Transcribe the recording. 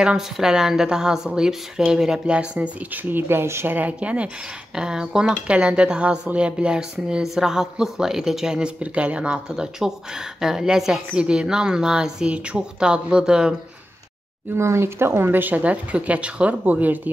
Bayram süfrələrində də hazırlayıb süfrəyə verə bilərsiniz, içliyi dəyişərək. Yəni qonaq gələndə də hazırlaya bilərsiniz. Rahatlıqla edəcəyiniz bir qəlyanaltıdır. Çox ləzzətlidir, namnazik, çox dadlıdır. Ümumilikdə 15 ədəd kökə çıxır bu verdiyim.